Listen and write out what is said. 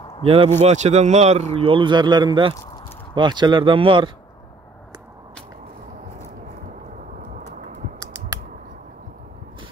Yine bu bahçeden var. Yol üzerlerinde bahçelerden var.